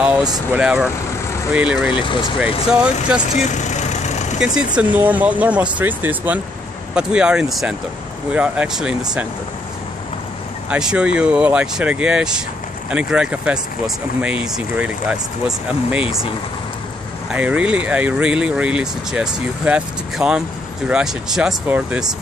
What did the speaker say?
House, whatever. Really, really, it was great. So just you can see it's a normal street, this one, but we are in the center. We are actually in the center. I show you like Sheregesh and Grelka Fest. It was amazing, really, guys. It was amazing. I really, really suggest you have to come to Russia just for this.